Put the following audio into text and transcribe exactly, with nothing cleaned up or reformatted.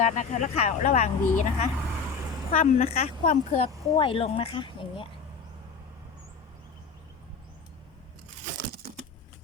นะคะระหว่างระหว่างหวีนะคะ คว่ำนะคะ คว่ำเครือกล้วยลงนะคะ อย่างเงี้ย